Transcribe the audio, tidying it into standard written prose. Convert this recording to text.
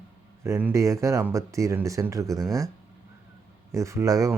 2 acre 52 send இருக்குதுங்க. இது ஃபுல்லாகவே.